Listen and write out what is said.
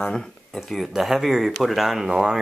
The heavier you put it on, the longer.